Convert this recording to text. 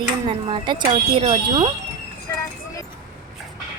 జరిగిందనమాట చవితి రోజు.